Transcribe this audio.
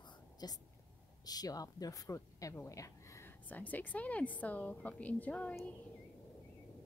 Just show up their fruit everywhere. So I'm so excited. So hope you enjoy.